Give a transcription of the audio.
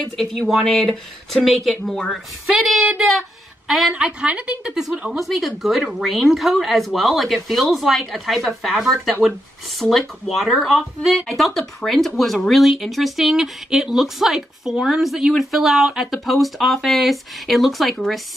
If you wanted to make it more fitted. And I kind of think that this would almost make a good raincoat as well. Like, it feels like a type of fabric that would slick water off of it. I thought the print was really interesting. It looks like forms that you would fill out at the post office. It looks like